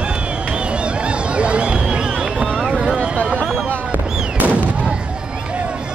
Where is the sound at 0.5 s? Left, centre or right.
Right.